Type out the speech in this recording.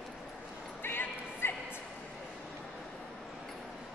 Stand, sit.